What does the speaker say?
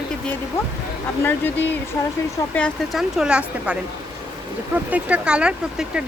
দিয়ে দিব। আপনারা যদি সরাসরি শপে আসতে চান চলে আসতে পারেন। যে প্রত্যেকটা কালার, প্রত্যেকটা।